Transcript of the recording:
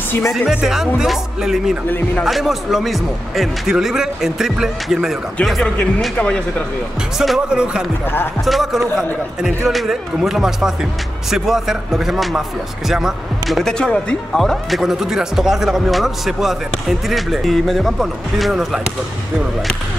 Si mete antes, le elimina. Le elimina. Haremos lo mismo en tiro libre, en triple y en medio campo. Yo no quiero que nunca vayas detrás mío. Solo va con un hándicap. Solo va con un hándicap. En el tiro libre, como es lo más fácil, se puede hacer lo que se llaman mafias, que se llama lo que te he hecho yo a ti ahora, de cuando tú tiras, tocarte con mi balón, se puede hacer. En triple y medio campo no. Pídeme unos likes, bro. Pídeme unos likes.